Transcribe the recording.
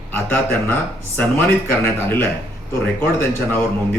आता त्यांना सन्मानित करण्यात आलेला आहे. तो रेकॉर्ड त्यांच्या नावावर नोंदित.